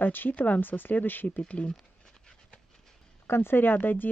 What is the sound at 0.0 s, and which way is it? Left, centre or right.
Speech, left.